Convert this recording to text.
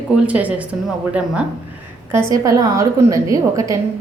Cool చేసేస్తుంది మా బుడ్డమ్మ. కాసేపు అలా ఆడుకుందండి. ఒక 10